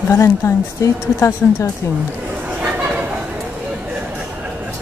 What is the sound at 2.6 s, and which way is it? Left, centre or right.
Chatter, right.